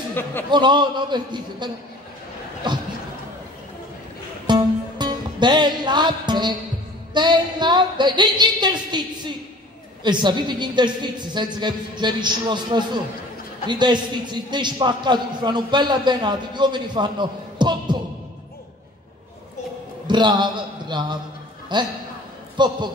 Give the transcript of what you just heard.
Oh no, no, per dire, però. Bella, bella, bella, bella. Negli interstizi. E sapete gli interstizi, senza che vi suggerisce vostra suocera? Gli interstizi, dei spaccati fra una bella benata, gli uomini fanno popò. Bravo, bravo. Eh? Popò.